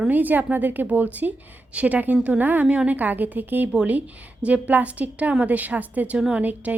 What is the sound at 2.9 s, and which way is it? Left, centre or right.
A woman's voice, right.